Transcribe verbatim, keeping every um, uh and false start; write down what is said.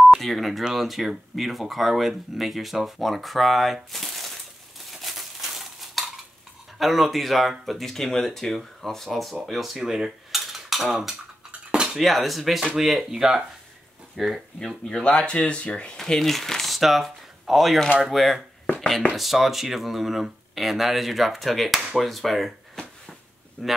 that you're gonna drill into your beautiful car with, make yourself wanna cry. I don't know what these are, but these came with it too. I'll, I'll, you'll see later. Um, so yeah, this is basically it. You got your, your, your latches, your hinge stuff, all your hardware, and a solid sheet of aluminum, and that is your drop tailgate Poison Spyder. Now.